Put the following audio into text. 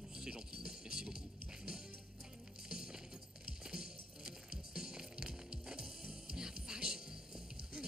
C'est gentil, merci beaucoup. La vache.